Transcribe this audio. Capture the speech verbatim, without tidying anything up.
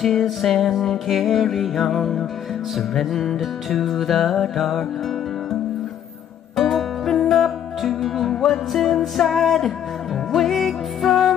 And carry on, surrender to the dark. Open up to what's inside, awake from.